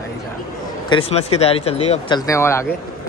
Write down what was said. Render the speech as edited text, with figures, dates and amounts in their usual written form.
Christmas की तैयारी चल रही है, अब चलते हैं और आगे।